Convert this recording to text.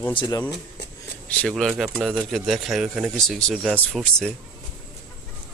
বলছিলাম সেগুলো আর কি আপনাদেরকে দেখাই। ওখানে কিছু কিছু গাছ ফুটছে।